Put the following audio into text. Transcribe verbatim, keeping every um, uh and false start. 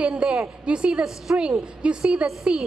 In there. You see the string, you see the C.